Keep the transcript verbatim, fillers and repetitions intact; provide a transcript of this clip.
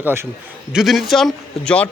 Collection. যদি নিতে চান জট।